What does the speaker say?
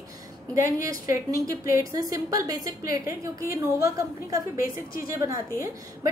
Then ये straightening की plates हैं, simple basic plate है, क्योंकि ये नोवा कंपनी काफ़ी बेसिक चीज़ें बनाती है, बट।